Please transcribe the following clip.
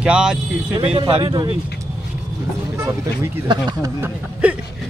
क्या आज फिर से बेल खारिज होगी? अभी तक हुई किधर?